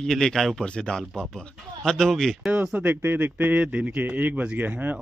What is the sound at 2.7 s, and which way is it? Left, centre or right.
Speech, right.